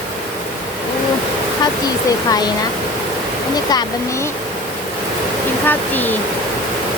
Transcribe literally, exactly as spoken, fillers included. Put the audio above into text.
ดูข้าวจีใส่ไข่นะ บรรยากาศแบบนี้ กินข้าวจี